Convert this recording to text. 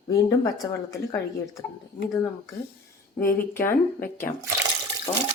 വീണ്ടും പച്ചവെള്ളത്തിൽ കഴുകിയെടുത്തിട്ടുണ്ട്. ഇനി ഇത് നമുക്ക് വേവിക്കാൻ വെക്കാം. അപ്പോൾ